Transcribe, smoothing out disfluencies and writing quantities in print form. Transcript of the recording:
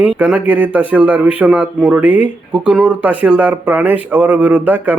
ಕನಕಗಿರಿ ತಹಶೀಲ್ದಾರ್ ವಿಶ್ವನಾಥ್ ಮುರುಡಿ, ಕುಕನೂರು ತಹಶೀಲ್ದಾರ್ ಪ್ರಾಣೇಶ್ ಅವರ ವಿರುದ್ಧ.